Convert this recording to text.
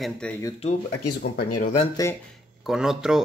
Gente de YouTube, aquí su compañero Dante con otro